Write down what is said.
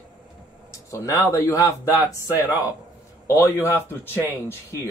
So now that you have that set up, all you have to change here.